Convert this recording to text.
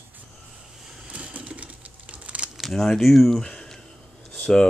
And I do. So.